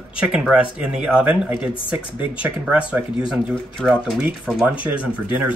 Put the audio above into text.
Chicken breast in the oven. I did 6 big chicken breasts so I could use them throughout the week for lunches and for dinners.